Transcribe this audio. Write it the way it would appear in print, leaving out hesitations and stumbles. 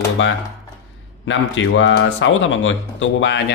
Turbo 3 5 triệu 6 thôi mọi người, Turbo 3 nha.